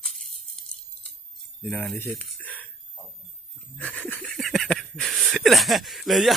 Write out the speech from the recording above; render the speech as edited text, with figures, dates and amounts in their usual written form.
Jenengan disit. Lah ya.